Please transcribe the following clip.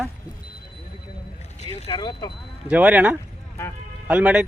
ಜವಾರಿ ಅಣ್ಣ? ಅಲ್ಲಿ ಮಾಡೈತಿ.